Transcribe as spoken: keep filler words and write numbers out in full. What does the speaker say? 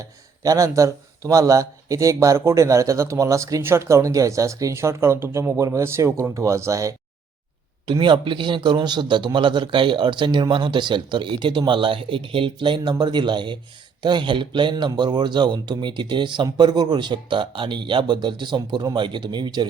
त्यानंतर तुम्हाला इथे एक बारकोड येणार आहे, त्याचा तुम्हाला स्क्रीनशॉट काढून घ्यायचा आहे. स्क्रीनशॉट काढून तुमच्या मोबाईलमध्ये सेव्ह करून ठेवायचा आहे. तुम्ही अप्लिकेशन करूनसुद्धा तुम्हाला जर काही अडचण निर्माण होत असेल, तर इथे तुम्हाला एक हेल्पलाईन नंबर दिला आहे. त्या हेल्पलाईन नंबरवर जाऊन तुम्ही तिथे संपर्क करू शकता आणि याबद्दलची संपूर्ण माहिती तुम्ही विचारू.